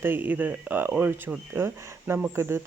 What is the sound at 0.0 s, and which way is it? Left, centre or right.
Speech, right.